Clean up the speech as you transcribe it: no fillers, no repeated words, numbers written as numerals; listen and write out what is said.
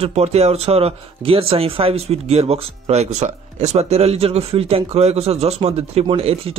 प्रति आवर छ र गियर चाहिँ 5 speed gear box रहेको छ। यसमा 13 लिटरको फ्युल ट्याङ्क रहेको छ, जसमध्ये 3.8 लिटर।